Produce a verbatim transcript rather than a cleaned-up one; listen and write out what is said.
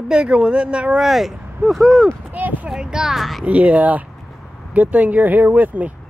Bigger one, isn't that right? Woohoo! I forgot. Yeah. Good thing you're here with me.